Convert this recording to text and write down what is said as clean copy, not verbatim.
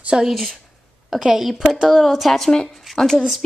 So you just, okay, you put the little attachment onto the